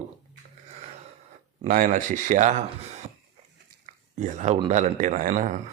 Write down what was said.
నాయన శిష్య, ఎలా ఉండాలంటే నాయన,